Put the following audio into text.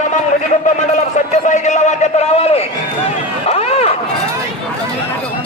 గ్రామం, ముదిగుబ్బ మండలం, సత్యసాయి జిల్లా వారి జత రావాలి.